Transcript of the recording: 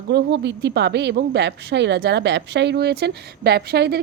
আগ্রহ বৃদ্ধি পাবে এবং ব্যবসায়ীরা, যারা ব্যবসায়ী রয়েছেন, ব্যবসায়ীদের।